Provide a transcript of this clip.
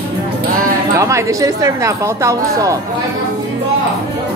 Calma aí, deixa eles terminar, falta um só.